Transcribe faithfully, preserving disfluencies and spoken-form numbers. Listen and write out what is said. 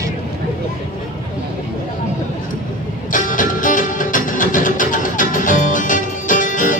(no speech)